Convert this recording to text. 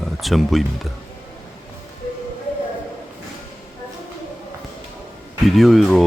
전부입니다. 비디오로.